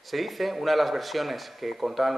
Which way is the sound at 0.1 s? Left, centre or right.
Centre.